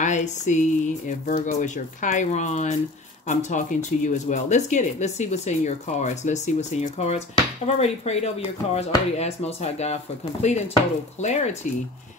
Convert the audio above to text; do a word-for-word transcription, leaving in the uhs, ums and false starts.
I C, if Virgo is your Chiron, I'm talking to you as well. Let's get it. Let's see what's in your cards. Let's see what's in your cards. I've already prayed over your cards. I already asked Most High God for complete and total clarity.